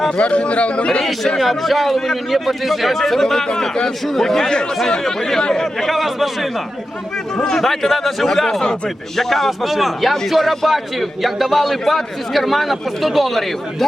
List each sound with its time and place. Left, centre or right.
0.2 s speech: left
1.4 s a man's voice: centre
4.4 s speech: left
5.9 s a man's voice: centre
7.3 s a man's voice: centre